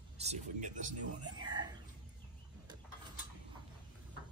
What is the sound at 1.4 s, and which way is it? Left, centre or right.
Whispering, centre.